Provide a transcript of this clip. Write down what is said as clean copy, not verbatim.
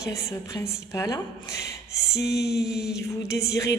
Pièce principale. Si vous désirez